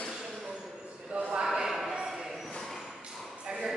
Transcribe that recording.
Go walk in. Have your.